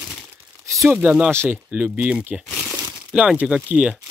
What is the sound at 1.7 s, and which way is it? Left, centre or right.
Speech, right.